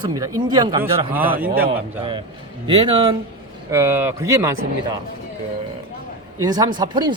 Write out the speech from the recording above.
인디안 감자를 하기도 하고. 인디안 감자. 예. 얘는 그게 많습니다. 그 인삼 사포닌.